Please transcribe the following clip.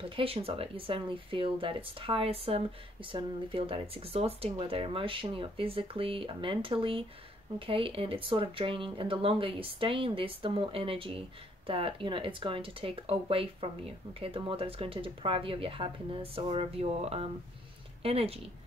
Implications of it. You certainly feel that it's tiresome, you certainly feel that it's exhausting, whether emotionally or physically or mentally, okay, and it's sort of draining. And the longer you stay in this, the more energy that, you know, it's going to take away from you, okay, the more that it's going to deprive you of your happiness or of your energy.